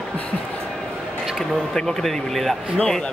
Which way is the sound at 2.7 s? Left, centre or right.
Centre.